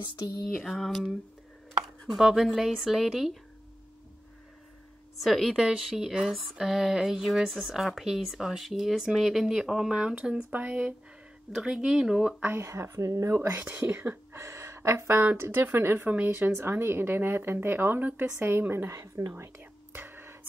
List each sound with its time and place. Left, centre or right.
0.4 s speech: centre
2.0 s speech: centre
5.2 s speech: centre; by 10.8 s right
11.5 s speech: centre
12.5 s a woman's voice: right
13.7 s speech: right
14.3 s a sound: right
15.3 s a woman's voice: right
18.9 s a woman's voice: right
19.3 s whispering: right